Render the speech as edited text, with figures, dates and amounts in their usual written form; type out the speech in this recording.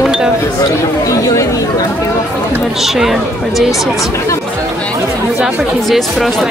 Фунтов. Большие, по 10. Запахи здесь просто.